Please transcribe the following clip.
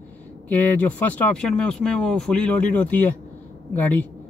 कि जो first option में उसमें वो फुली लोडेड होती है गाड़ी।